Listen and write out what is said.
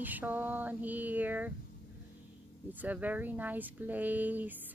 Here. It's a very nice place.